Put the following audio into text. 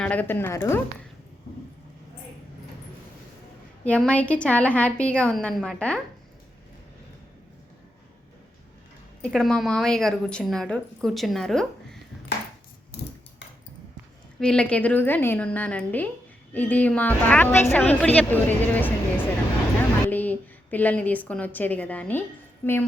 అడుగుతున్నారు. ఈ అమ్మాయికి చాలా హ్యాపీగా ఉందన్నమాట. ఇక్కడ మా మామయ్య గారు కూర్చున్నారు. వీళ్ళకి ఎదురుగా నేనున్నానండి. ఇది మా పాప వాళ్ళు సీటు రిజర్వేషన్ చేశారనమాట, మళ్ళీ పిల్లల్ని తీసుకొని వచ్చేది కదా అని. మేము.